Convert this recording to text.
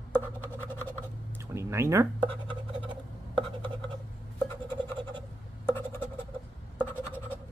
29er.